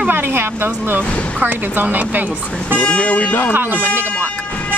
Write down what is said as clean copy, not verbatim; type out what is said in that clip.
Everybody have those little craters on their face. What the hell we don't? I call them a nigga mark.